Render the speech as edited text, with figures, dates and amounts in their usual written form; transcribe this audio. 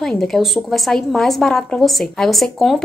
ainda, que aí o suco vai sair mais barato pra você. Aí você compra.